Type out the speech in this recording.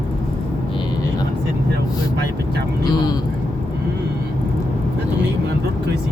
นี่เนาะ มันเส้นที่เราเคยไปประจำนี่หว่า แล้วตรงนี้เหมือนรถเคยเสี